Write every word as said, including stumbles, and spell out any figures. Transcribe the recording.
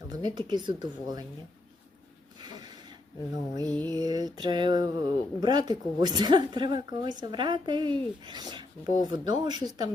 Вони такі задоволені. Ну і треба обрати когось, треба когось обрати, бо в одного щось там.